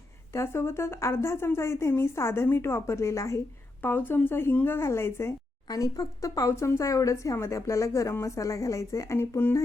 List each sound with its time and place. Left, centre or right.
0.3 s speech: left
3.8 s speech: left
5.6 s speech: left